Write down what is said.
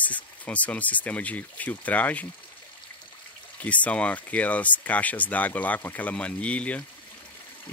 Funciona o sistema de filtragem, que são aquelas caixas d'água lá com aquela manilha.